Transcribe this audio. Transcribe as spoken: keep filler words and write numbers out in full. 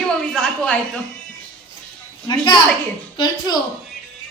Mummy, ಸಾಕು, ಆಯ್ತು. ಅಕ್ಕ, ಕಳ್ಸು.